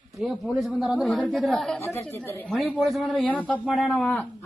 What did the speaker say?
ಏ ಪೊಲೀಸ್ ಬಂದಾರ ಅಂದ್ರೆ ಹೆದರ್ತಿದ್ರ. ಹೆದರ್ತಿದ್ರಿ. ಮನಿ ಪೊಲೀಸ್ ಬಂದ್ರೆ ಏನೋ ತಪ್ಪು ಮಾಡ್ಯಾನವ.